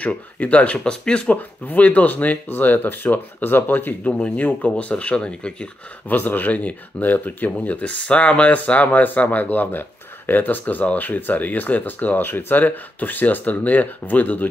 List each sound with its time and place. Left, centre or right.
0.4 s speech: left
1.3 s speech: left
6.0 s speech: left